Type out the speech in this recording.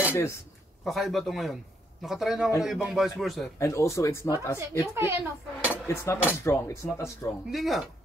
This. Kakaiba to ngayon. Nakatry na ako ng ibang Weisswurst eh. And also it's not as Yung kay ano, it's not as strong. It's not as strong. Hindi nga.